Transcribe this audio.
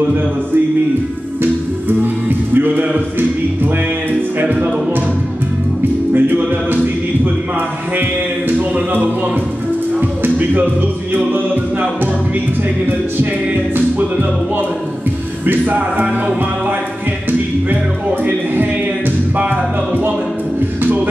Never see me. You'll never see me glance at another woman. And you'll never see me putting my hands on another woman. Because losing your love is not worth me taking a chance with another woman. Besides, I know my life can't be better or enhanced by another woman. So